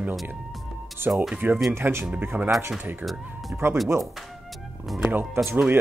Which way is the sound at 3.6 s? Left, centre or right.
Right.